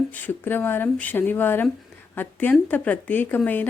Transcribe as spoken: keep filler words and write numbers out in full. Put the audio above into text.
శుక్రవారం, శనివారం అత్యంత ప్రత్యేకమైన.